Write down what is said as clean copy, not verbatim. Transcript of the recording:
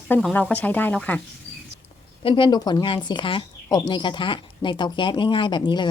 เปิ้ลของเราก็ใช้ได้แล้วค่ะ เพื่อนๆดูผลงานสิคะ อบในกระทะในเตาแก๊สง่ายๆแบบนี้เลย